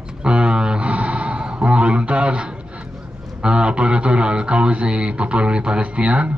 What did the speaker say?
Un voluntar, apărător al cauzei poporului palestinian.